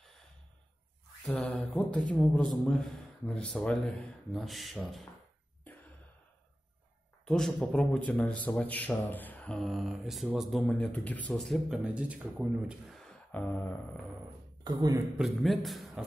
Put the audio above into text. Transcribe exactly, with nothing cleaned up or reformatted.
Так, вот таким образом мы нарисовали наш шар. Тоже попробуйте нарисовать шар. Если у вас дома нету гипсового слепка, найдите какой-нибудь, какой-нибудь предмет.